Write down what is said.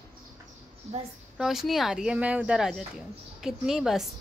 बस रोशनी आ रही है, मैं उधर आ जाती हूँ। कितनी बस?